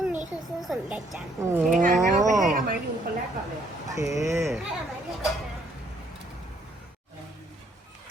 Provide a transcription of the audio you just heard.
นี้คือเครื่องของยายจัน โอ้ โอเคอ่ะงั้นเราไปให้อามายูคนแรกก่อนเลย โอเค ให้เอามาอยู่กับนะ